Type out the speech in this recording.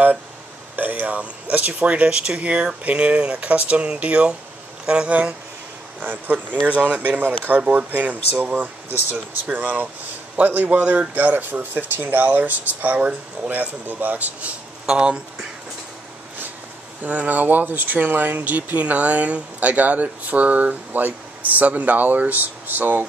Got a SG40-2 here, painted in a custom deal kind of thing. I put mirrors on it, made them out of cardboard, painted them silver, just experimental. Lightly weathered, got it for $15. It's powered, old Athearn blue box. And then Walthers Trainline GP9, I got it for like $7, so